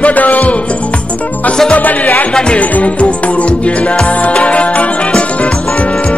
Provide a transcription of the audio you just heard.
Kodo, a sotobaliyaa ka mee kuŋ kuruŋ ke la.